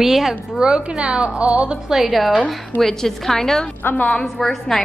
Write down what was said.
We have broken out all the Play-Doh, which is kind of a mom's worst nightmare.